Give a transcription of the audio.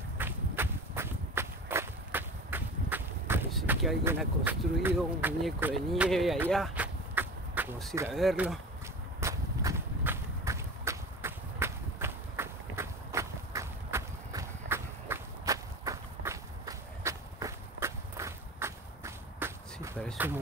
Parece que alguien ha construido un muñeco de nieve allá. Vamos a ir a verlo. Sí, parece un